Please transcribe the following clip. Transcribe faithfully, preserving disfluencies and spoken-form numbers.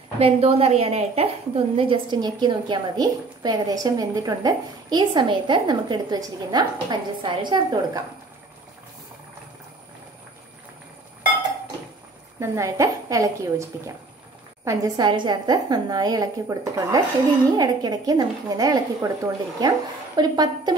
വെന്തോന്നറിയാനായിട്ട് ഇതൊന്ന് ജസ്റ്റ് ഞെക്കി നോക്കിയാൽ മതി. ഇപ്പോൾ ഏകദേശം വെന്തിട്ടുണ്ട്. ഈ സമയത്ത് നമുക്ക് എടുത്തു വച്ചിരിക്കുന്ന പഞ്ചസാര ചേർത്ത് കൊടുക്കാം. നന്നായിട്ട് ഇളക്കി യോജിപ്പിക്കാം. പഞ്ചസാര ചേർത്ത് നന്നായി ഇളക്കി കൊടുത്തിട്ടുണ്ട്. ഇതിനി ഇടയ്ക്കിടയ്ക്ക് നമുക്കിങ്ങനെ ഇളക്കി കൊടുത്തുകൊണ്ടിരിക്കാം. ഒരു പത്ത്